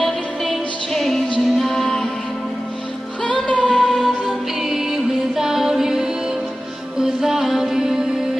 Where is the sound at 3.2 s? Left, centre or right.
Left.